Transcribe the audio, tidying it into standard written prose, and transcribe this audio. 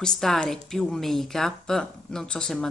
Acquistare più make up, non so se.